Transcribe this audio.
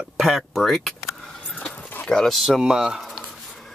Pack break. Got us some.